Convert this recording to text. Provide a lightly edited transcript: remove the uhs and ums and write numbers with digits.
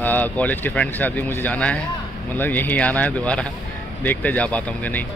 College के friend के साथ भी मुझे जाना है, मतलब यहीं आना है दोबारा, देखते जा पाता हूँ कि नहीं।